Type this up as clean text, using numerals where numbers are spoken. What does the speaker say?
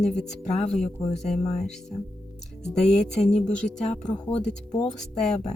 Від справи, якою займаєшся. Здається, ніби життя проходить повз тебе.